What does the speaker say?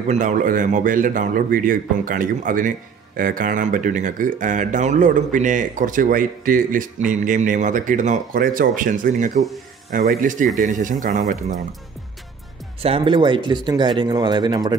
ഇപ്പം മൊബൈലിന്റെ download video ഇപ്പം കാണിക്കും, അതിന് കാണാൻ പറ്റും നിങ്ങൾക്ക്. ഡൗൺലോഡും പിന്നെ കുറച്ച് white list, in game name അതൊക്കെ ഇടുന്ന കുറച്ച് ഓപ്ഷൻസ് നിങ്ങൾക്ക് വൈറ്റ് ലിസ്റ്റ് കിട്ടിയതിന് ശേഷം കാണാൻ പറ്റുന്നതാണ്. സാമ്പിൾ വൈറ്റ് ലിസ്റ്റും കാര്യങ്ങളും, അതായത് നമ്മുടെ